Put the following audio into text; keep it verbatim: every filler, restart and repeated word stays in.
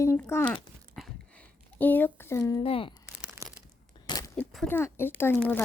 그러니까 이렇게 됐는데 이 포장 일단 이거.